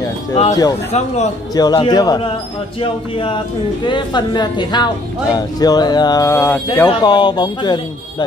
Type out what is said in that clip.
Chiều xong rồi. Chiều làm tiếp à? Chiều thì cái phần thể thao. Chiều lại kéo co, bóng chuyền, đẩy.